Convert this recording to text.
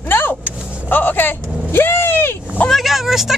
No! Oh, okay. Yay! Oh my god, we're stuck.